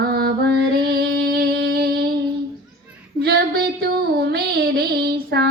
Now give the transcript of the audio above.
रे, जब तू मेरे.